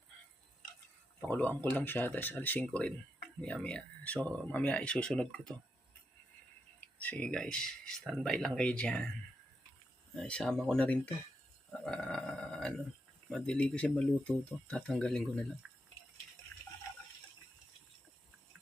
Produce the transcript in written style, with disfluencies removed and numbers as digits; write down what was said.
Pakuluan ko lang siya, tapos alisin ko rin maya maya. So mamaya isusunod ko to. Sige guys, standby lang kayo dyan. Ay, sama ko na rin to. Para ano, madali kasi maluto to. Tatanggalin ko na lang.